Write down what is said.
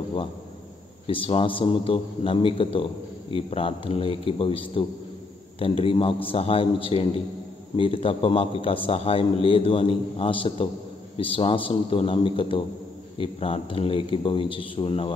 ప్రభువా, విశ్వాసముతో నమ్మికతో ఈ ప్రార్థనలో ఏకీభవిస్తూ, తండ్రి మాకు సహాయం చేయండి, మీరు తప్ప మాకు ఇక సహాయం లేదు అని ఆశతో, విశ్వాసంతో, నమ్మికతో ఈ ప్రార్థనలో ఏకీభవించుచున్నవారు.